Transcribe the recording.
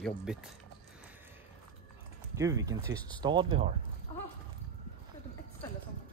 Jobbigt. Gud, vilken tyst stad vi har. Förutom ett ställe som.